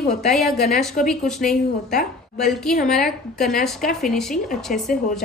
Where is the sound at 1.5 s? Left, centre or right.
Centre.